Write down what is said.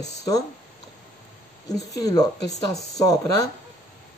Questo, il filo che sta sopra.